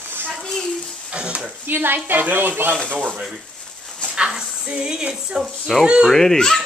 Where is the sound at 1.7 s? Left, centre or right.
Right.